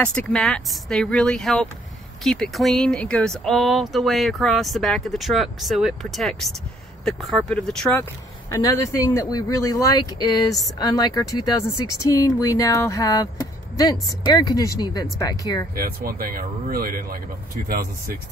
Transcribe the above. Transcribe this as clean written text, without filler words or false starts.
Plastic mats, they really help keep it clean. It goes all the way across the back of the truck, so it protects the carpet of the truck. Another thing that we really like is, unlike our 2016, we now have vents, air conditioning vents back here. Yeah, that's one thing I really didn't like about the 2016.